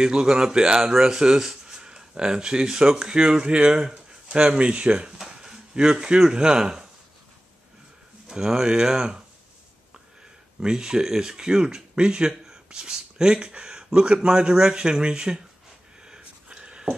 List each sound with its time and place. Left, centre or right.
0.0 s speech: centre
1.8 s speech: right
5.2 s speech: centre
8.3 s speech: centre
10.6 s speech: centre
16.1 s a sound: right